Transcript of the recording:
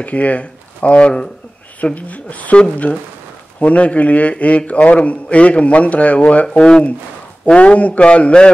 रखिए। और शुद्ध होने के लिए एक मंत्र है, वो है ओम। ओम का लय।